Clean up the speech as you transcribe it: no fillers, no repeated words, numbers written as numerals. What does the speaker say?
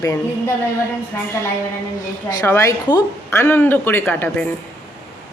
Click the bell button, smash the like button and subscribe. সবাই খুব আনন্দ করে কাটাবেন।